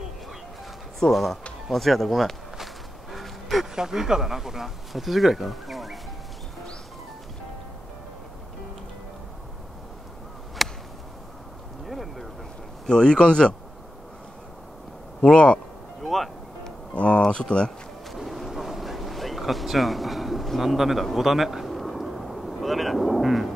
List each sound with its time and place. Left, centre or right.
0.9 s speech: centre
2.5 s walk: centre
3.7 s speech: centre
10.6 s chop: centre
11.8 s a sound: centre
12.8 s speech: left
15.2 s speech: left
16.0 s speech: centre
16.9 s speech: left
18.1 s a sound: centre